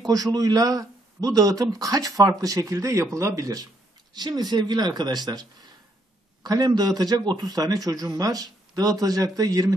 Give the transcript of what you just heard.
Koşuluyla bu dağıtım kaç farklı şekilde yapılabilir? Şimdi sevgili arkadaşlar, kalem dağıtacak 30 tane çocuğum var. Dağıtacak da 20